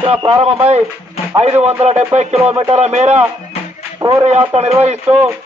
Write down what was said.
ప్రారంభమై 570 కిలోమీటర్ల మేర పోరు యాత్ర నిర్వహిస్తూ.